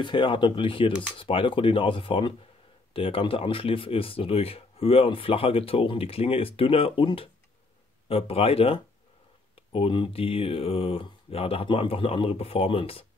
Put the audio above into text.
Her hat natürlich hier das Spyderco die Nase vorn. Der ganze Anschliff ist natürlich höher und flacher gezogen. Die Klinge ist dünner und breiter. Und die, ja, da hat man einfach eine andere Performance.